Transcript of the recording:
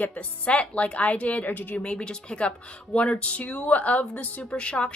Get the set like I did, or did you maybe just pick up one or two of the Super Shock